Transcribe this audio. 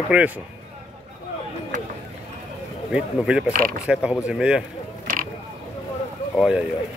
O preço? 20 novilha, pessoal, com 7 arrobas e meia. Olha aí, ó.